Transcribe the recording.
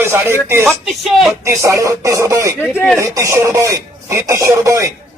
31.5, 3200. 32, 32.5 रुपये, 3300 रुपये, 3300 रुपये.